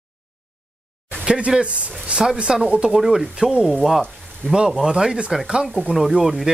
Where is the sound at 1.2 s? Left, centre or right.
Centre.